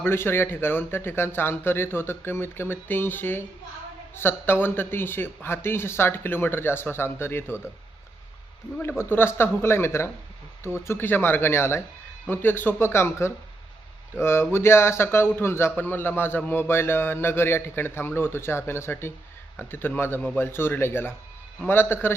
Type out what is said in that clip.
महाबळेश्वर या ठिकाणाहून त्या ठिकाणचं अंतर येत होतं कमीत कमी 357 ते 360 किलोमीटरच्या आसपास अंतर येत होतं. मी म्हटलं, बा तू रस्ता हुकलाय मित्रा, तू चुकीच्या मार्गाने आलाय, मग तू एक सोपं काम कर, उद्या सकाळ उठून जा. पण म्हणला माझा मोबाईल नगर या ठिकाणी थांबलो होतो चहा पिण्यासाठी आणि तिथून माझा मोबाईल चोरीला गेला. मला तर खरं.